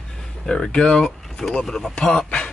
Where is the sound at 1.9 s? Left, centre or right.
Left.